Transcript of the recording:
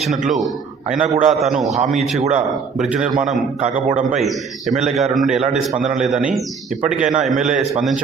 ఇచ్చినట్లు అయినా కూడా తాను హామీ ఇచ్చి కూడా బ్రిడ్జ్ నిర్మాణం కాకపోవడంపై ఎమ్మెల్యే గారి నుండి ఎలాంటి స్పందన లేదని, ఇప్పటికైనా ఎమ్మెల్యే స్పందించ.